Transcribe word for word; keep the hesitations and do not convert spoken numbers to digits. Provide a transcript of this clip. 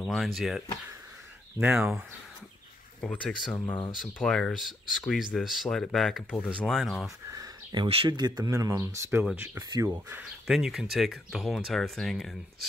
Lines yet. Now we'll take some, uh, some pliers, squeeze this, slide it back, and pull this line off, and we should get the minimum spillage of fuel. Then you can take the whole entire thing and